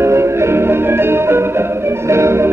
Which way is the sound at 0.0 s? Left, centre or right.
Right.